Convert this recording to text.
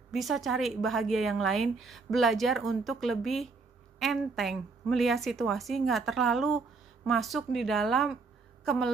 Bisa cari bahagia yang lain, belajar untuk lebih enteng melihat situasi, nggak terlalu masuk di dalam.